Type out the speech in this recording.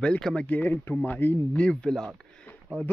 Welcome again to my new vlog.